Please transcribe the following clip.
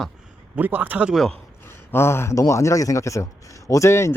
물이 꽉 차가지고요. 아, 너무 안일하게 생각했어요. 어제 이제.